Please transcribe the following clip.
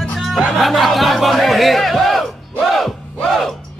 Vai matar ou vai morrer.